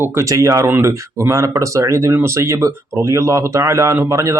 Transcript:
ഒക്കെ ചെയ്യാറുണ്ട്. ബഹുമാനപ്പെട്ട സഈദ് ബിൻ മുസയ്യിബ് റളിയല്ലാഹു തആല അൻഹു പറഞ്ഞത്.